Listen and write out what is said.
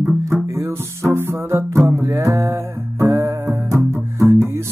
Eu sou fã da tua mulher.